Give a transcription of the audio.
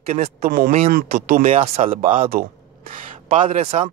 Que en este momento tú me has salvado. Padre Santo.